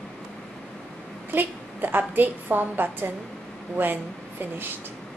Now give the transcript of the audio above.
Click the Update Form button when finished.